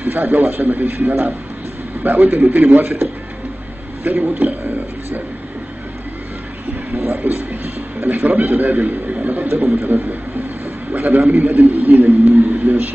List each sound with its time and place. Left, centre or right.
0.0 s a man's voice: right
4.0 s a man's voice: right
6.9 s a man's voice: right